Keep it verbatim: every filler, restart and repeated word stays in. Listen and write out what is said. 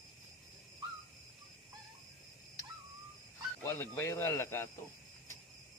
Wala nag-viral na ka to.